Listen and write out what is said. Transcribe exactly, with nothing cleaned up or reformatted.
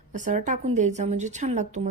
असा टाकून द्यायचा, म्हणजे छान लागतो.